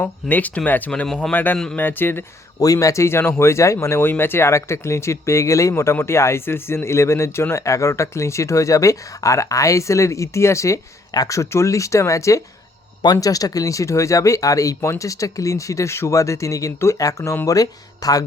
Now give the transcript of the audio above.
Next match মানে মোহামেডান ম্যাচের ওই ম্যাচেই যেন হয়ে যায়, মানে ওই ম্যাচে আর একটা ক্লিনশিট পেয়ে গেলেই মোটামুটি আইএসএল সিজন 11-এর জন্য 11টা ক্লিনশিট হয়ে যাবে। আর আইএসএলের ইতিহাসে 140টা ম্যাচে 50টা ক্লিনশিট হয়ে যাবে। আর এই 50টা ক্লিনশিটের সুবাদে তিনি কিন্তু 1 নম্বরে থাকবেন।